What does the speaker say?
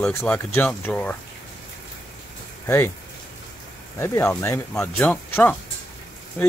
Looks like a junk drawer. Hey, maybe I'll name it my junk trunk.